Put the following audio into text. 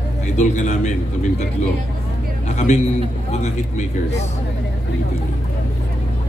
Idol ka namin, kaming tatlo. Kaming mga hitmakers. Bilib kami.